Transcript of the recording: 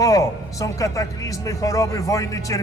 Są kataklizmy, choroby, wojny, cierpienia.